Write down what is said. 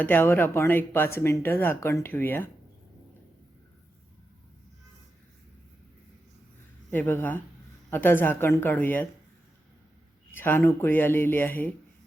त्यावर आपण एक 5 मिनटं झाकण ठेवूया. हे बघा, आता झाकण काढूयात. छान उकळी आलेली आहे.